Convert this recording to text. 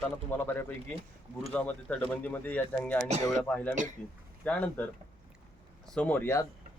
तुम्हाला बऱ्यापैकी बुरुजामध्ये, तटबंदीमध्ये या जंग्या आणि देवळ्या पाहायला मिळतील. त्यानंतर समोर या.